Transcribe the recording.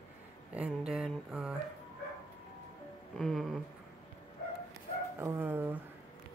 And then.